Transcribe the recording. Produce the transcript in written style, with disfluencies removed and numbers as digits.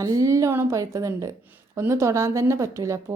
നല്ലോണം പഴുത്തതുണ്ട്, ഒന്ന് തൊടാൻ തന്നെ പറ്റില്ല.